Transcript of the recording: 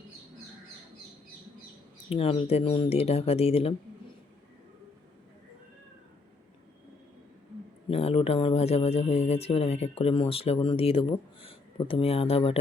আলুতে নুন দিয়ে ঢাকা দিয়ে দিলাম। আলুটা আমার ভাজা ভাজা হয়ে গেছে। এবার আমি এক এক করে মশলাগুলো দিয়ে দেবো। প্রথমে আদা বাটা।